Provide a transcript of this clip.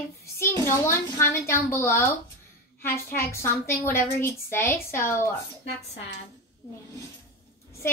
I've seen no one comment down below, hashtag something, whatever he'd say, so. That's sad. Yeah.